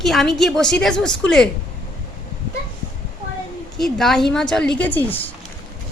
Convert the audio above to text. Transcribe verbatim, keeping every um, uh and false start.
কি আমি গিয়ে বসিয়ে দিয়ে আসবো স্কুলে? কি দা হিমাচল লিখেছিস?